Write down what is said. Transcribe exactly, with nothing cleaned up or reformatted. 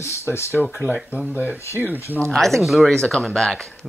They still collect them. They're huge numbers. I think Blu-rays are coming back.